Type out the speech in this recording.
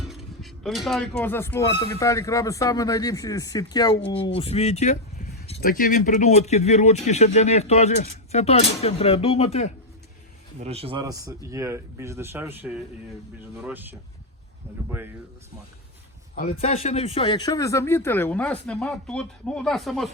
То Віталікова заслуга, то Віталік робить саме найліпші сітки у світі. Такі він придумав такі дві ручки ще для них теж. Це теж цим треба думати. До речі, зараз є більш дешевші і більш дорожчі на будь-який смак. Але це ще не все. Якщо ви замітили, у нас нема тут, ну у нас само.